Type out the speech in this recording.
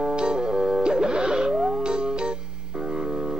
(no speech)